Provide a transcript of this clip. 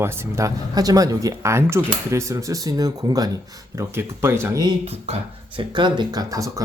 왔습니다. 하지만 여기 안쪽에 드레스룸 쓸 수 있는 공간이 이렇게 붙박이장이 2칸, 3칸, 4칸, 5칸.